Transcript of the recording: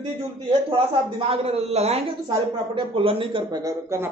जुलती है, थोड़ा सा आप दिमाग लगाएंगे तो सारी प्रॉपर्टी आपको लर्न नहीं करना।